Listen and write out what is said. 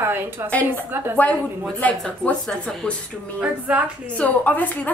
Into a space. And why would, like, what's that supposed to mean? Exactly. So obviously.